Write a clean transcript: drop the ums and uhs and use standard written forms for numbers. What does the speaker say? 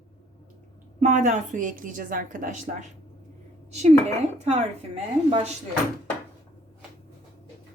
Maden suyu ekleyeceğiz arkadaşlar. Şimdi tarifime başlıyorum.